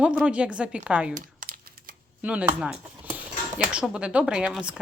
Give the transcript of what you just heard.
Його вроді як запікають. Ну, не знаю. Якщо буде добре, я вам скажу.